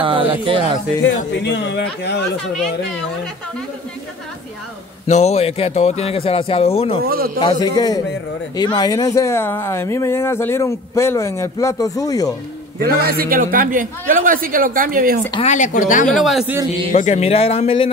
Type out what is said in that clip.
La queja, sí. ¿Qué opinión me hubiera quedado de los salvadoreños? Un restaurante tiene que ser aseado. No, es que todo tiene que ser aseado uno. Todo, así que, imagínense, a mí me llega a salir un pelo en el plato suyo. Yo le voy a decir que lo cambie. Yo le voy a decir que lo cambie, viejo. Ah, le acordamos. Yo le voy a decir. Sí. Porque mira, gran melena.